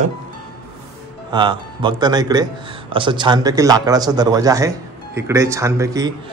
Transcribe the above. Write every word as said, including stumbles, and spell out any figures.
हां, बघताना इकडे असं छानपैकी लाकडाचा दरवाजा आहे. इकडे छानपैकी.